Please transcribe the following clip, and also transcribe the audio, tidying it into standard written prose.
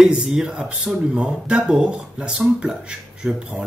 Saisir absolument d'abord la somme plage. Je prends